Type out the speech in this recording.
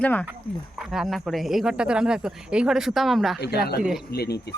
মা রান্না করে এই ঘরটা তো রান্না থাকতো, এই ঘরে শুতাম আমরা রাত্রিরে। খুলে নিয়েছি।